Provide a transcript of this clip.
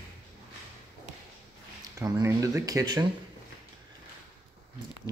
Coming into the kitchen.